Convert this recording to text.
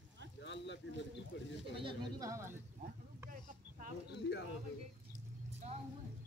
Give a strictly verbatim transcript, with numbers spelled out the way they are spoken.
या अल्लाह बीमारी पड़ी है। भैया।